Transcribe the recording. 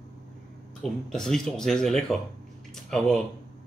Und das riecht auch sehr, sehr lecker. Aber.